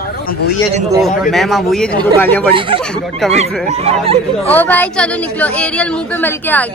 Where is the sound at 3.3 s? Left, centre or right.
Right.